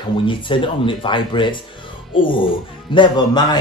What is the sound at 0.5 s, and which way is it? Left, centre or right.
Speech, centre.